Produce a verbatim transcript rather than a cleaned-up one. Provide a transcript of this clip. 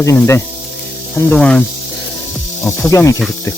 터지는데 한동안 어, 폭염이 계속됐고.